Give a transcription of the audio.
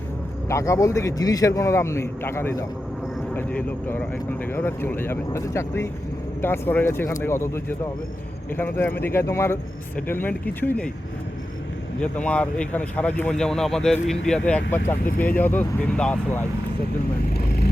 টাকা বলতে কি জিনিসের কোনো দাম নেই, টাকারই দাম। এই যে এই লোকটা, ওরা এখান থেকে ওরা চলে যাবে, হয়তো চাকরি ট্রান্সফার হয়ে গেছে, এখান থেকে অত দূর যেতে হবে। এখানে তো আমেরিকায় তোমার সেটেলমেন্ট কিছুই নেই যে তোমার এখানে সারা জীবন, যেমন আমাদের ইন্ডিয়াতে একবার চাকরি পেয়ে যাওয়া তো বিন্দাস লাইফ, সেটেলমেন্ট।